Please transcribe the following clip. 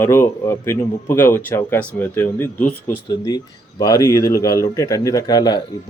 మరో పెను ముప్పుగా వచ్చే అవకాశం అయితే ఉంది. దూసుకొస్తుంది. భారీ ఈదురుగాలులు ఉంటే అన్ని రకాల.